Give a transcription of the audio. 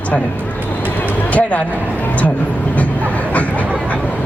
ใช่ แค่นั้น ใช่